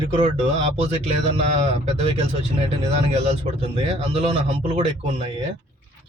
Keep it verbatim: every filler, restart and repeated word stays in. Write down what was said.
ఇరుకు road opposite ఏదన్నా పెద్ద వెహికల్స్ వచ్చినాయంటే నిదానంగా వెళ్ళాల్సి పడుతుంది. అందులో హంపులు కూడా ఎక్కువ ఉన్నాయి.